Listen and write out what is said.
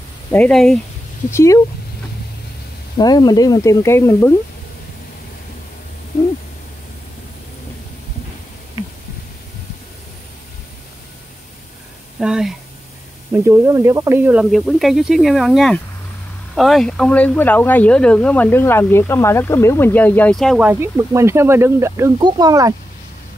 Để đây chút xíu. Đấy, mình đi mình tìm cây mình bứng. Rồi mình chùi cái mình đi bắt đi vô làm việc bứng cây chút xíu nha mấy bạn nha. Ơi, ông Liên có đậu ngay giữa đường đó, mình đừng làm việc mà nó cứ biểu mình dời dời xe hoài riết bực mình mà đừng cuốc ngon lành.